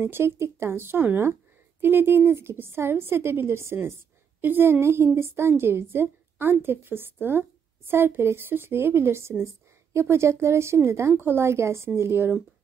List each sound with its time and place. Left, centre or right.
0.0 s a woman's voice: right